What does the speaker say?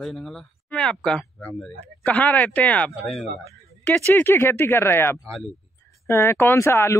मैं आपका कहाँ रहते हैं आप? किस चीज़ की खेती कर रहे हैं आप? आलू। कौन सा आलू?